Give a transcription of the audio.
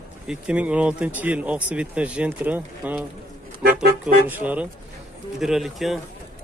2016-yil oq цвет da Gentra, mana motor ko'rinishlari, gidrolika.